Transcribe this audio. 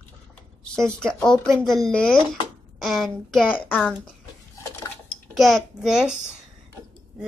Says to open the lid and get this.